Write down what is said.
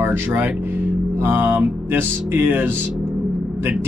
Right? This is the